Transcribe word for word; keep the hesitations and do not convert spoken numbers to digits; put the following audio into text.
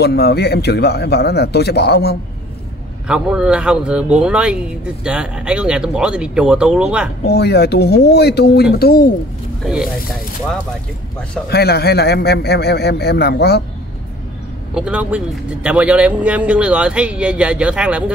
Buồn mà ví dụ em chửi vợ, em vợ nói là tôi sẽ bỏ ông không? Không, không buồn nói ấy có ngày tôi bỏ tôi đi chùa tu luôn á. Ôi giời, tu húi tu nhưng mà tu. Cái gì? Cày quá bà chứ bà sợ. Hay là hay là em em em em em em làm quá hấp. Cái đó biết trời mà giờ này em em ngưng rồi thấy vợ, vợ than là em.